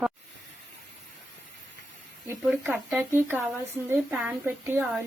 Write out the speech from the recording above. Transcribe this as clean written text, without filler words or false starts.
ఇప్పుడు కట్టాకి కావాల్సింది ప్యాన్ పెట్టి ఆయిల్.